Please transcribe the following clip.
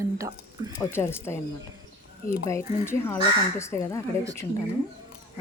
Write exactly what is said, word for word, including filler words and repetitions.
వచ్చి అరుస్తాయి అన్నమాట. ఈ బయట నుంచి హాల్లో కనిపిస్తాయి కదా, అక్కడే కూర్చుంటాను.